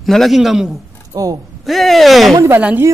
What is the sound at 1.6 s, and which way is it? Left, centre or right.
Speech, centre.